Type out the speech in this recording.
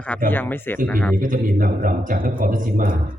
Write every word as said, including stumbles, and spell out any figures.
ครับที่ยังไม่เสร็จ ซึ่งปี นะครับ นี้ก็จะมีนางรำจากนครราชสีมา